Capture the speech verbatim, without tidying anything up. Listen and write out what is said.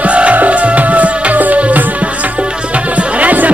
अरे।